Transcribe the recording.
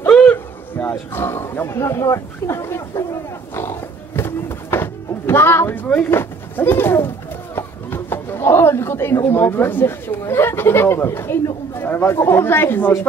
Ja, is jammer. Laat. Mooie beweging. Oh, nu komt één om op je gezicht, jongen. Ronaldo. Eén om. Op zijn gezicht.